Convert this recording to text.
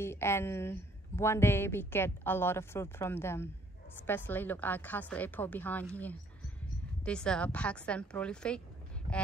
And one day we get a lot of fruit from them. Especially look at castle apple behind here. This Pakson Prolific.